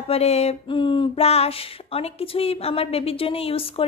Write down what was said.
তারপরে ব্রাশ, অনেক কিছুই আমার বেবির জন্য ইউজ করে।